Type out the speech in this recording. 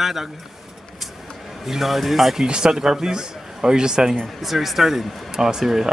Nah, dog. You know how it is. All right, can you start the car, please? Or are you just standing here? It's already started. Oh, serious.